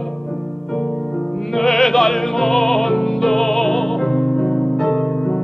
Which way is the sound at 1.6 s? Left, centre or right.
Centre.